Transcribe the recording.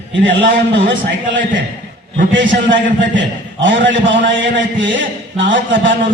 ಇದೆಲ್ಲ ಒಂದು ಸೈಕಲ್ ಐತೆ, ರೊಟೇಷನ್ ಆಗಿರ್ತೈತೆ. ಅವರಲ್ಲಿ ಭಾವನಾ ಏನೈತಿ, ನಾವು ಕಬ್ಬ.